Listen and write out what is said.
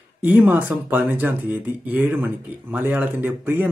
ഈ മാസം 15-ാം തീയതി 7 മണിക്ക് മലയാളത്തിന്റെ പ്രിയ